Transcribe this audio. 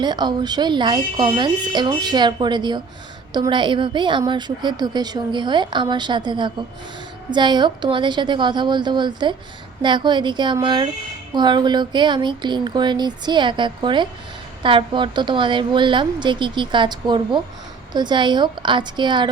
অবশ্যই like, comments এবং share করে দিও। তোমরা এভাবেই আমার সুখের দুঃখের সঙ্গী হয়ে আমার সাথে থাকো। যাই হোক, তোমাদের সাথে কথা বলতে বলতে দেখো এদিকে আমার ঘরগুলোকে আমি ক্লিন করে নিচ্ছি এক এক করে। তারপর তো তোমাদের বললাম যে কি কি কাজ করব। তো যাই হোক, আজকে আরও।